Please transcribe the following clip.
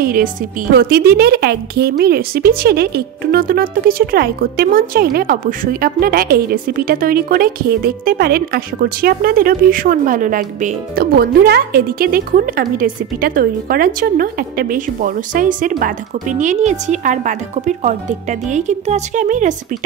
এই রেসিপি। প্রতিদিনের একঘেয়েমি রেসিপি ছেড়ে একটু নতুনত্ব কিছু ট্রাই করতে মন চাইলে অবশ্যই আপনারা এই রেসিপিটা তৈরি করে খেয়ে দেখতে পারেন। আশা করছি আপনাদেরও ভীষণ ভালো লাগবে। তো বন্ধুরা, এদিকে দেখুন আমি রেসিপিটা তৈরি করার জন্য একটা বেশ বড় সাইজের বাঁধাকপি নিয়ে নিয়েছি, আর বাঁধাকপির অর্ধেকটা দিয়েই কিন্তু আজকে আমি রেসিপিটা